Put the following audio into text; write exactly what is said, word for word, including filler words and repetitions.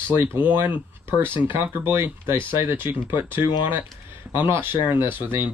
Sleep one person comfortably. They say that you can put two on it. I'm not sharing this with anybody.